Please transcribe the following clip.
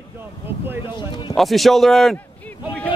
Off your shoulder, Aaron.